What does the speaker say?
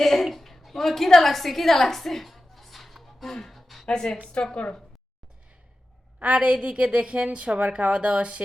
ও খিদা লাগছে, খিদা লাগছে। আচ্ছা, স্টপ করো। আর এইদিকে দেখেন সবার খাওয়া দাওয়া।